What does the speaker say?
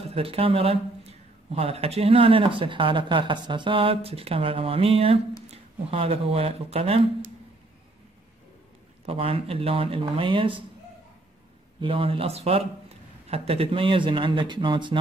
فتحة الكاميرا وهذا الحكي. هنا نفس الحالة، كان حساسات الكاميرا الأمامية، وهذا هو القلم. طبعا اللون المميز اللون الأصفر حتى تتميز إن عندك نوت.